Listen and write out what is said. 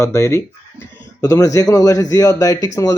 অধ্যায়েরই। তো তোমরা যে কোনো ক্লাসে যে অধ্যায়ের টিক।